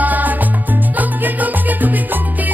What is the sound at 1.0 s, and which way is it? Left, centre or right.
Salsa music, right.